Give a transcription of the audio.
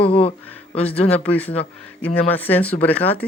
Ось до написано, їм нема сенсу брехати.